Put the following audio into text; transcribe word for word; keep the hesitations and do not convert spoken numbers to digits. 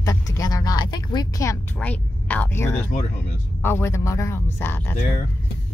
Stuck together or not. I think we've camped right out here. Where this motorhome is. Oh, where the motorhome's at. That's there.